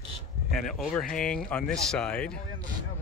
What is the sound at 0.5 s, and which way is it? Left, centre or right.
Speech, centre.